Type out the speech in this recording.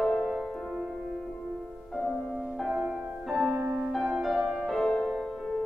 (no speech)